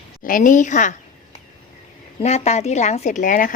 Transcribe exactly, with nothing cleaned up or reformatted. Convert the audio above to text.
และนี่ค่ะ หน้าตาที่ล้างเสร็จแล้วนะคะ